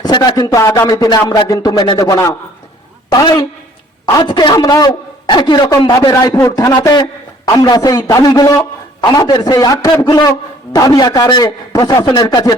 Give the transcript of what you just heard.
সেটা কিন্তু আগামী দিনে আমরা কিন্তু মেনে নেব না। তাই আজকে আমরাও একই রকম ভাবে রায়পুর থানাতে আমরা সেই দাবিগুলো, আমাদের সেই আক্ষেপগুলো দাবি আকারে প্রশাসনের কাছে।